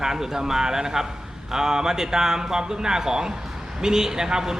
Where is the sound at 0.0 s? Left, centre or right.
Centre.